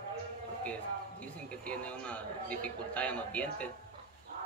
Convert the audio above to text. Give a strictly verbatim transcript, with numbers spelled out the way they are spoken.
Porque dicen que tiene una dificultad en los dientes.